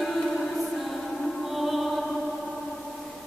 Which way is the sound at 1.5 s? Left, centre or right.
Centre.